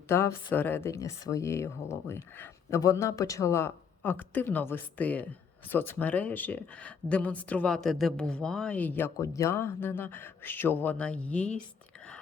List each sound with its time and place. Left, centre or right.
0.1 s speech: centre